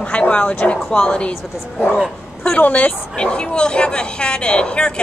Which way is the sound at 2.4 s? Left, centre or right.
Left.